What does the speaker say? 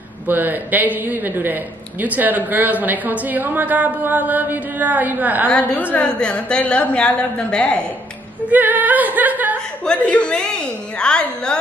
But Daisy, you even do that. You tell the girls when they come to you, oh my God, boo, I love you, da, da, da. You be like, I do love them. If they love me, I love them back. What do you mean? I love